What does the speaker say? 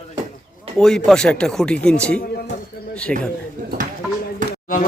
ওই পাশে একটা খুঁটি কিনছি সেখানে।